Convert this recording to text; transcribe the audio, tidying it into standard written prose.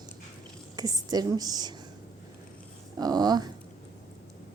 Kıstırmış. Oh.